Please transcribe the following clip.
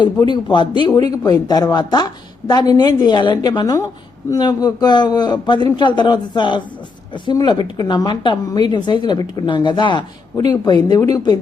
ఉడికిపోద్ది. ఉడికిపోయిన తర్వాత దానిని ఏం చేయాలంటే మనం ఒక 10 నిమిషాల తర్వాత సిమ్లో పెట్టుకున్నాం, మంట మీడియం సైజులో పెట్టుకున్నాం కదా, ఉడికిపోయింది. ఉడికిపోయిన.